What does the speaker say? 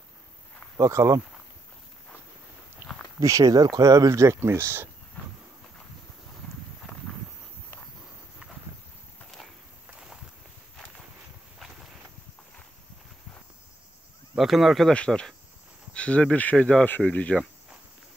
Bakalım bir şeyler koyabilecek miyiz? Bakın arkadaşlar, size bir şey daha söyleyeceğim.